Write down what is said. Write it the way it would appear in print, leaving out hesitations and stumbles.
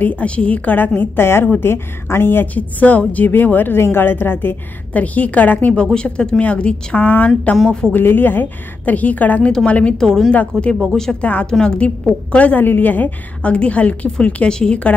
अशी ही कडाकणी तयार होते आणि याची चव जिभेवर रेंगाळत राहते. तर ही कडाकणी बघू शकता तुम्ही, अगदी छान टम्म फुगलेली आहे. तर ही कडाकणी तुम्हाला मी तोडून दाखवते. बघू शकता आतून अगदी पोकळ झालेली आहे, अगदी हलकी फुलकी अशी ही.